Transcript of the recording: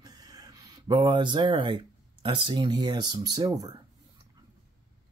But while I was there, I seen he has some silver.